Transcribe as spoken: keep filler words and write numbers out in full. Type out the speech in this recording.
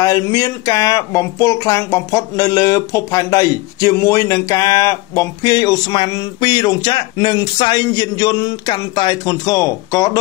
ដែលមានការបំពុលខ្លាំងបំផុតនៅលើភពផែនដី ជាមួយនឹងការបំភាយឧស្ម័នពីរោងចក្រនិងផ្សែងយានយន្តកាន់តែធ្ងន់ធ្ងរក៏។